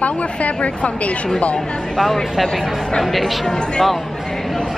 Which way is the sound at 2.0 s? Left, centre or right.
Centre.